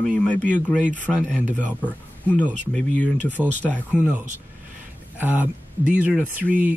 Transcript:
You might be a great front-end developer. Who knows? Maybe you're into full stack. Who knows? These are the three